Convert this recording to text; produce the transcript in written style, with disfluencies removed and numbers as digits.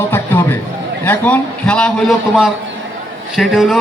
থাকতে হবে। এখন খেলা হইলো তোমার, সেটা হলো।